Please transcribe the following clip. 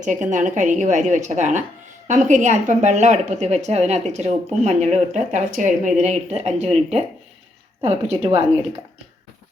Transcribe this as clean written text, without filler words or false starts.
വെച്ചേക്കുന്നതാണ്, കഴുകി വാരി വെച്ചതാണ്. നമുക്കിനി അല്പം വെള്ളം അടുപ്പത്തിൽ വെച്ച് അതിനകത്ത് ഇച്ചിരി ഉപ്പും മഞ്ഞളും ഇട്ട് തിളച്ച് കഴിയുമ്പോൾ ഇതിനെ ഇട്ട് 5 മിനിറ്റ് തിളപ്പിച്ചിട്ട് വാങ്ങിയെടുക്കാം.